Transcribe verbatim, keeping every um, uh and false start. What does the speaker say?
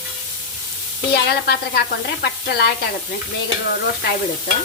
ಹೀಗೆ ಅಗಲ ಪಾತ್ರಕ್ಕೆ ಹಾಕೊಂಡ್ರೆ ಪಟ್ಟ ಲಾಯಕ್ ಆಗುತ್ತೆ ಫ್ರೆಂಡ್ಸ್, ಬೇಗ ರೋಸ್ಟ್ ಆಗಿಬಿಡುತ್ತೆ.